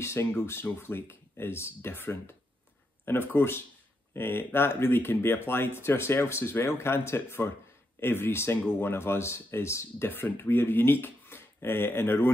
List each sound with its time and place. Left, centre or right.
0.0 s speech: left